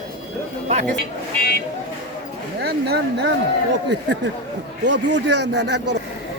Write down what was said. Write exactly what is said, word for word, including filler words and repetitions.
নেন নেন নেন, কপি কপি উঠে নেন একবার।